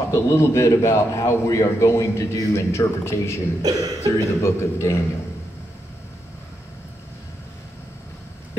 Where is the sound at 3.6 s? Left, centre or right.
Right.